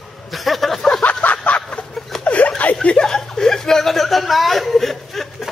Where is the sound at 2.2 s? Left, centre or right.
Left.